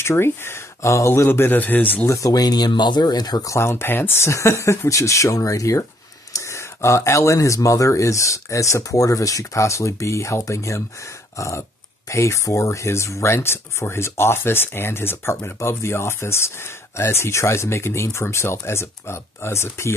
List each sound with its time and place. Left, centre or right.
0.0 s speech: left
2.0 s speech: left
3.5 s speech: left